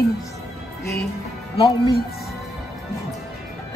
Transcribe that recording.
Yeah, no meats.